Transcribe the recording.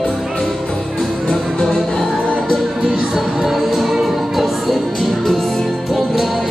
Jako nádech, když zahrajou poslední kus.